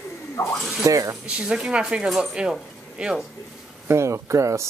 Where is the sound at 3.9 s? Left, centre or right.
Right.